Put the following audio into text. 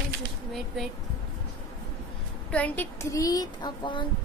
Wait, wait. 23 upon.